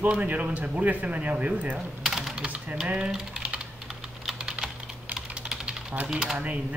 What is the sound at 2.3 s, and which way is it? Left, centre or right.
Typewriter, right.